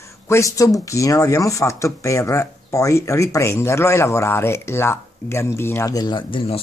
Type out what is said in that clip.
Questo buchino l'abbiamo fatto per poi riprenderlo e lavorare la gambina del nostro.